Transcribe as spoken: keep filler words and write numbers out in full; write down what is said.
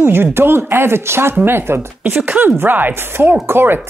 You don't have a chat method. If you can't write four correct